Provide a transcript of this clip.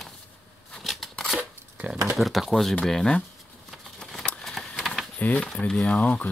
Ok, l'ho aperta quasi bene e vediamo cosa.